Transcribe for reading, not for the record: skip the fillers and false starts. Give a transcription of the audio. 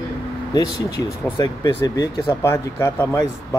Nesse sentido, você consegue perceber que essa parte de cá está mais